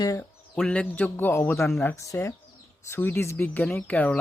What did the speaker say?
উল্লেখযোগ্য অবদান রাখছে সুইডিশ বিজ্ঞানী।